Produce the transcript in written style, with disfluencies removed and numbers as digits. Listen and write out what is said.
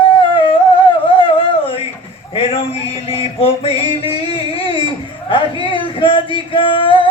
হে ৰঙিলী Pomili Ahil সাজিকা।